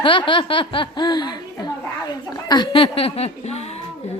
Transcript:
สบายดี สบายดี สบายดีพี่น้อง